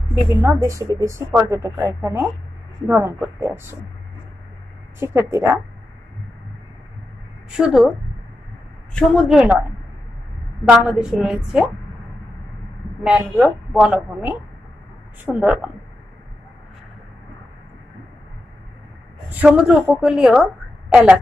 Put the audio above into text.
বিভিন্ন দেশি বিদেশি পর্যটকরা এখানে ভ্রমণ করতে আসে। শিক্ষার্থীরা, শুধু সমুদ্রই নয়, বাংলাদেশে রয়েছে ম্যানগ্রোভ বনভূমি সুন্দরবন। সমুদ্র উপকূলীয় এলাকা।